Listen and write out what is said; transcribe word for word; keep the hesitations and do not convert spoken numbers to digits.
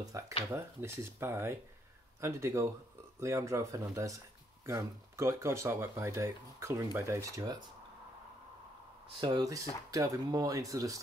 Love that cover. This is by Andy Diggle, Leandro Fernandez, um, gorgeous artwork by Dave, colouring by Dave Stewart. So this is delving more into the